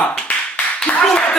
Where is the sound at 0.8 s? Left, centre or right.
Left.